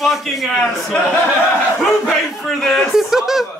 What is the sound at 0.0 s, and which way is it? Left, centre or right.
Speech, centre.